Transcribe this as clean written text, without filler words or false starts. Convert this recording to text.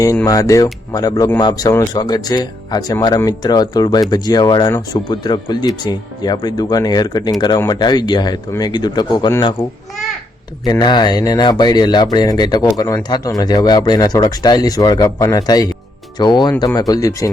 હિન્દ, મહાદેવ. મારા બ્લોગમાં આપ સૌનું સ્વાગત છે. આ છે મારા મિત્ર અતુલભાઈ ભજીયાવાળાનો સુપુત્ર કુલદીપસિંહ, જે આપણી દુકાને હેર કટિંગ કરાવવા માટે આવી ગયા છે. તો મેં કીધું ટકો કરી નાખું, તો કે ના, એને ના પાડી, એટલે આપણે એને કંઈ ટકો કરવાનો થતો નથી. હવે આપણે એના થોડાક સ્ટાઇલિશ વાળ કાપવાના થાય. જોવો ને તમે કુલદીપસિંહ.